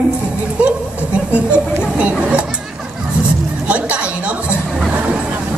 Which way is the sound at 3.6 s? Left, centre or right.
Centre.